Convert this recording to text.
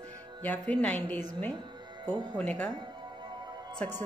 या फिर 9 डेज़ में वो होने का सक्सेस।